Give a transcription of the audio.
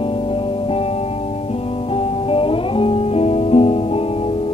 (no speech)